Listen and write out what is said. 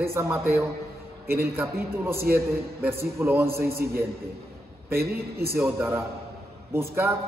De San Mateo, en el capítulo 7, versículo 11 y siguiente. Pedid y se os dará. Buscad.